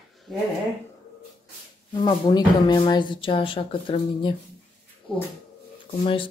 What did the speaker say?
Bine. Numai bunica mea mai zicea așa către mine. Cum? Cum mai.